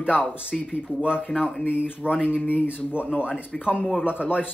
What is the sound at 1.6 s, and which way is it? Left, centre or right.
Speech, left.